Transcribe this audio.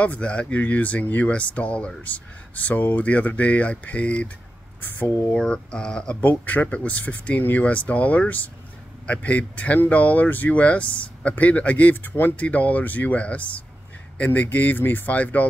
That, you're using US dollars. So the other day I paid for a boat trip. It was 15 US dollars. I paid $10 US. I gave $20 US, and they gave me $5.